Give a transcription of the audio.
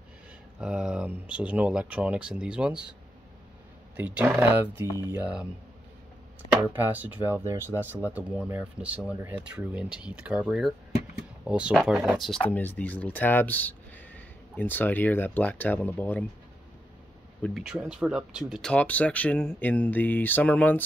So there's no electronics in these ones. They do have the air passage valve there, so that's to let the warm air from the cylinder head through in to heat the carburetor. Also part of that system is these little tabs inside here. That black tab on the bottom would be transferred up to the top section in the summer months.